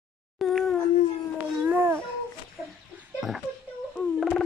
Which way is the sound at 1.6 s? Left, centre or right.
Right.